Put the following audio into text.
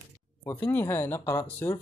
وفي النهاية نقرأ serve.